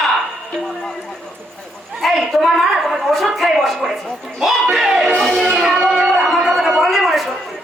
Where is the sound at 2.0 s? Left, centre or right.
Centre.